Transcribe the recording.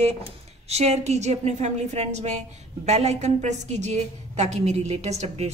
Share कीजिए अपने family friends में, bell icon press कीजिए ताकि मेरी लेटेस्ट अपडेट्स।